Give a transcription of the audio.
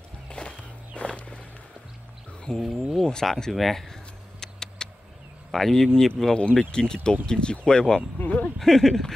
โอ้ สางสิแม่ ปลายิบๆ อยู่ครับผม ได้กินขี้ตมกินขี้ควายพร้อม